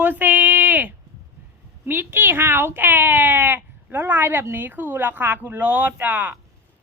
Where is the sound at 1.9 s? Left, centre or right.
Right.